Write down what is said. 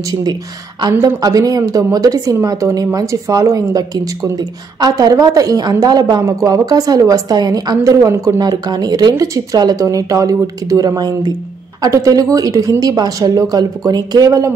అందం, అభినయంతో మొదటి సినిమాతోనే మంచి ఫాలోయింగ్ దక్కించుకుంది. ఆ తర్వాత ఈ అందాల భామకు అవకాశాలు వస్తాయని అందరూ అనుకున్నారు. కానీ రెండు చిత్రాలతోనే టాలీవుడ్కి దూరమైంది. అటు తెలుగు ఇటు హిందీ భాషల్లో కలుపుకొని కేవలం